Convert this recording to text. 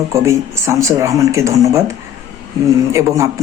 কবি শামসুর রহমানকে ধন্যবাদ এবং।